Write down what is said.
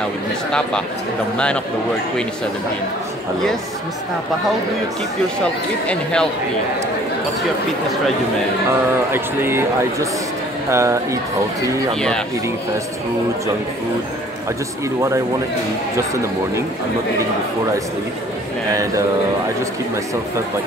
With Mustafa, the man of the world 2017. Hello. Yes, Mustafa, how do you keep yourself fit and healthy? What's your fitness regimen? Actually, I just eat healthy. I'm not eating fast food, junk food. I just eat what I want to eat just in the morning. I'm not eating before I sleep. And I just keep myself fed by